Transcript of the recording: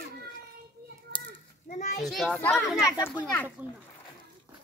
6 7। सब गुना, सब गुना, सब गुना।